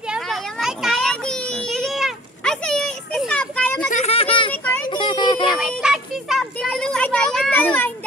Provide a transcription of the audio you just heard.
Ay, kaya di. Hindi. Ay, si Sab, kaya mag-screen recording. Hindi, wait lang, si Sab. Tinuruan niyo ako dalawa. Hindi.